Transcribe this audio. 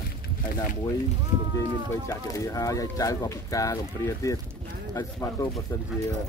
ហើយណាមួយលោកយាយមានវ័យចាស់ជរាហើយ ហើយចៅក៏ពិការកំព្រាទៀតហើយ ស្មាតទោសបើសិនជា។